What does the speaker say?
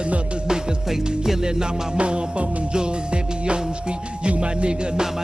Another nigga's place. Killing all my mom from them drugs that be on the street. You my nigga, not my.